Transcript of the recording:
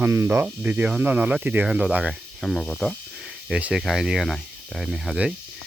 Hondo, ditiyo hondo nole titiyo hondot age sombhoboto. Ei se kahinigan ai. Te eni hajei.